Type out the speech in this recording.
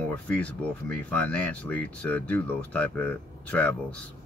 More feasible for me financially to do those type of travels.